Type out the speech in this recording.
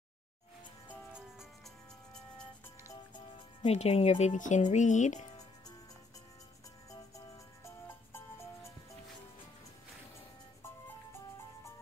We're doing Your Baby Can Read.